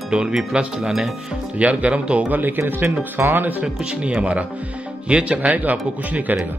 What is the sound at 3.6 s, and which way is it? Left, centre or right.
Speech, centre.